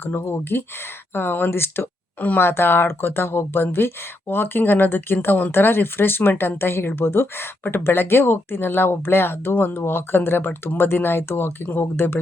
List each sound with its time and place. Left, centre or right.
0.0 s speech: left